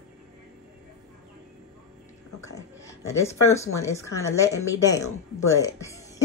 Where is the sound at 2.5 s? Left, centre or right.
Centre.